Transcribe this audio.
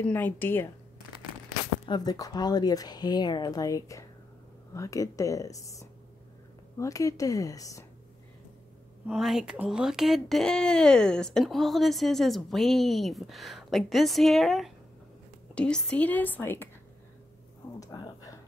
An idea of the quality of hair. Like, look at this. Look at this. Like, look at this. And all this is is wave. Like this hair. Do you see this? Like, hold up.